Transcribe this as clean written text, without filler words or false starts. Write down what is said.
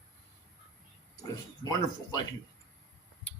This is wonderful. Thank you.